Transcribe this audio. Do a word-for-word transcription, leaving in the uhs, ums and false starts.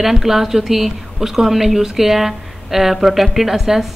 Parent class जो थी उसको हमने यूज़ किया है प्रोटेक्टेड एक्सेस।